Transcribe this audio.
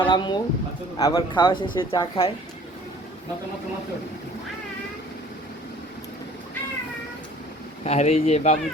আম্মু আবার খাওয়া শেষে চা খায়। আর এই যে বাবু।